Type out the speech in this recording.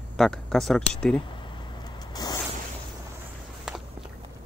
Так, К-44.